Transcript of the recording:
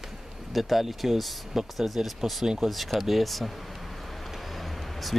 Detalhe que os bancos traseiros possuem coisas de cabeça. Os